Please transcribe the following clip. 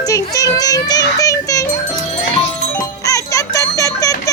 Cing cing cing cing cing cing. Ah, cat cat cat cat.